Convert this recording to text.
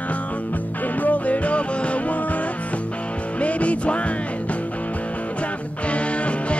And roll it over once, maybe twice. It's time for down.